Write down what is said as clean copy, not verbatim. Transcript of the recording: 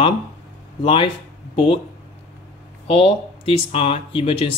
Lifeboat, all these are emergency.